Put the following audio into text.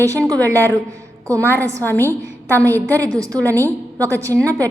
స్టేషన్కు వెళ్ళారు. కుమారస్వామి తమ ఇద్దరి దుస్తులని ఒక చిన్న